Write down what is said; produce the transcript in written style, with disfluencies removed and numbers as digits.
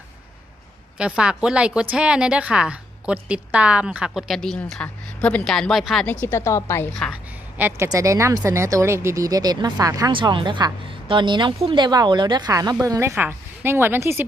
ก็ฝากกดไลค์กดแชร์นะเด้อค่ะ กดติดตามค่ะ กดกระดิ่งค่ะ เพื่อเป็นการบ่พลาดในคลิปต่อๆไปค่ะ แอดก็จะได้นำเสนอตัวเลขดีๆเด็ดๆมาฝากทางช่องเด้อค่ะ ตอนนี้น้องพุ่มได้เว้าแล้วเด้อค่ะ มาเบิ่งเลยค่ะ ในงวดวันที่